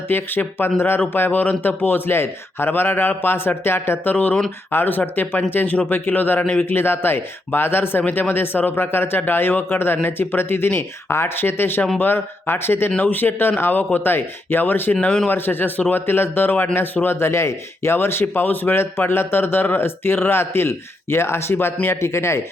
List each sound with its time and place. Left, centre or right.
0.1 s a man's voice: left
8.0 s a man's voice: left
13.0 s a man's voice: left
17.2 s speech: left
18.8 s speech: left